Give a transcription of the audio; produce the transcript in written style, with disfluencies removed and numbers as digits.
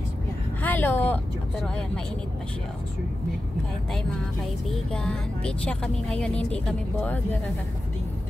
Halo! Pero ayan, mainit pa siya. Kain tayo, mga kaibigan. Pizza kami ngayon, hindi kami burger.